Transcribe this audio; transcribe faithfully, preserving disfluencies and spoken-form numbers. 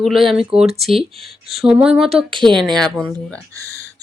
গুলোই আমি করছি, সময় মতো খেয়ে নেওয়া বন্ধুরা।